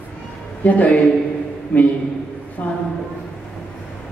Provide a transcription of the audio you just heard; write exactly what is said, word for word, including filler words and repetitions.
一對未婚。